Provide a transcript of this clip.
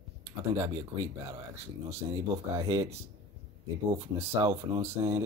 I think that'd be a great battle, actually. You know what I'm saying? They both got hits. They both from the South, you know what I'm saying?